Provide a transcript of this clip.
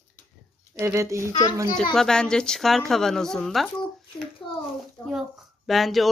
Evet, iyice mıncıkla, bence çıkar kavanozundan. Çok kötü oldu. Yok. Bence.